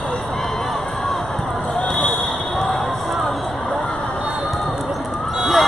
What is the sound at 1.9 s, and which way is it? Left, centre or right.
Basketball bounce, centre.